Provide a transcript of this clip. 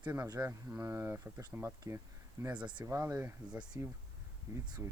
Частина вже фактично матки не засівали, засів відсутній.